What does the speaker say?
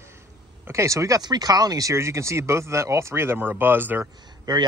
Okay, so we've got three colonies here. As you can see, both of them, all three of them are abuzz. They're very